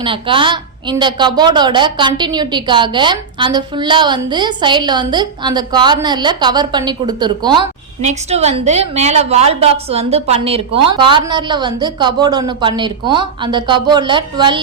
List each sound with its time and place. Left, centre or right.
0.0 s a woman's voice: centre